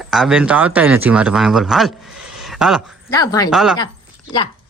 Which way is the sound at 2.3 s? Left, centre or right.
Centre.